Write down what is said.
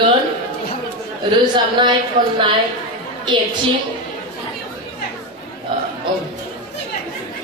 रोजाबनाय, खननाय, एक्टिं।